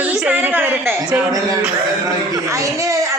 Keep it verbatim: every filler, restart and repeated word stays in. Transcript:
ഈ സാധനം കളയണ്ടേ? അതിന്.